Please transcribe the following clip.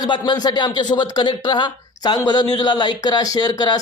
बातम्यांसाठी आमच्यासोबत कनेक्ट रहा. चांगभलं न्यूजला लाईक करा, शेअर करा.